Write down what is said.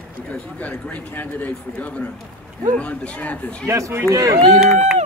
Because you've got a great candidate for governor, Ron DeSantis. Yes, we do. Leader.